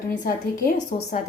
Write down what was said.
ચટણી સાથે કે સોસ સાથે.